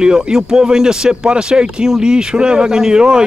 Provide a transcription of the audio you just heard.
E o povo ainda separa certinho o lixo, né, Wagner?